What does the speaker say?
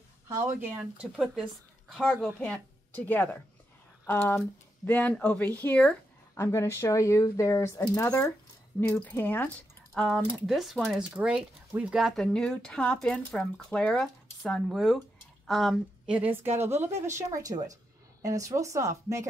How again to put this cargo pant together. Then over here, I'm going to show you there's another new pant. This one is great. We've got the new top in from Clara Sunwoo. It has got a little bit of a shimmer to it, and it's real soft. Make